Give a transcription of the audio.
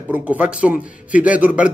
برونكوفاكسوم في بداية دور برد.